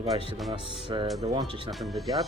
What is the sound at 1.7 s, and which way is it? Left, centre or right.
Speech, centre.